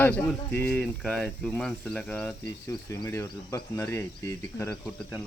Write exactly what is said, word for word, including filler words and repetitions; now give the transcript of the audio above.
काय बोलते न काय तू माणसाला का ती शिवसेना मीडियावर बघणारी आहे ती ती खरं खोटं त्यांना.